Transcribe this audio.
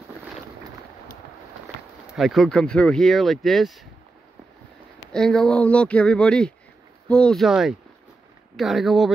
I could come through here like this and go, oh look everybody, bullseye. Gotta go over.